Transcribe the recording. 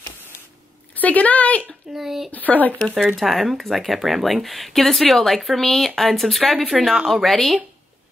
Say goodnight. Night. For like the third time, because I kept rambling. Give this video a like for me and subscribe if you're not already.